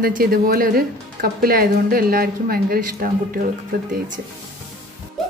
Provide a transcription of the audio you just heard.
എന്താ വെച്ചാൽ ഇതുപോലെ ഒരു കപ്പിലായതുകൊണ്ട് എല്ലാവർക്കും ഭയങ്കര ഇഷ്ടമാണ്, കുട്ടികൾക്ക് പ്രത്യേകിച്ച്.